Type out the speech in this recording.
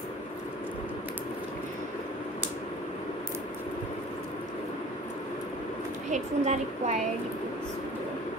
Headphones are required.